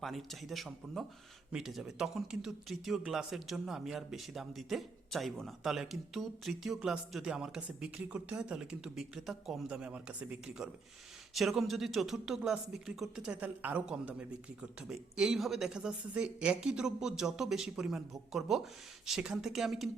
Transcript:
পানির চাহিদা সম্পূর্ণ মিটে যাবে। তখন কিন্তু তৃতীয় গ্লাসের জন্য আমি আর বেশি দাম দিতে চাইবো না। তাহলে কিন্তু তৃতীয় গ্লাস যদি আমার কাছে বিক্রি করতে হয়, তাহলে কিন্তু বিক্রেতা কম দামে আমার কাছে বিক্রি করবে। সেরকম যদি চতুর্থ গ্লাস বিক্রি করতে চাই, তাহলে আরও কম দামে বিক্রি করতে হবে। এইভাবে দেখা যাচ্ছে যে একই দ্রব্য যত বেশি পরিমাণ ভোগ করব, সেখান থেকে আমি কিন্তু